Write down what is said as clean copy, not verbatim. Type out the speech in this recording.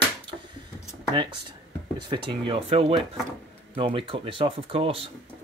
Next is fitting your fill whip. Normally cut this off, of course.